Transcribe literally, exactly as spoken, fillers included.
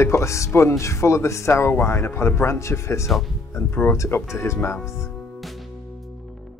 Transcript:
They put a sponge full of the sour wine upon a branch of hyssop and brought it up to his mouth.